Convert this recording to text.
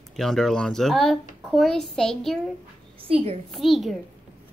Yonder Alonso. Corey Seager. Seager. Seager.